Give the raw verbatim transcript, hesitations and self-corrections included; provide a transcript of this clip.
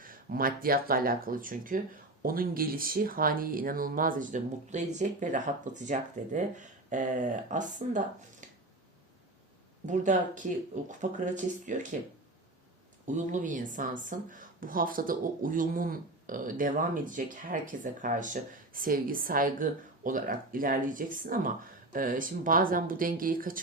Maddiyatla alakalı çünkü. Onun gelişi haneyi inanılmaz derecede mutlu edecek ve rahatlatacak dedi. Ee, aslında buradaki kupa kraliçesi diyor ki uyumlu bir insansın. Bu haftada o uyumun devam edecek, herkese karşı sevgi, saygı olarak ilerleyeceksin ama şimdi bazen bu dengeyi kaçırıyorsun.